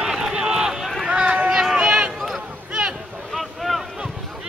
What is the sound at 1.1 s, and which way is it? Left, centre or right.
Run, right.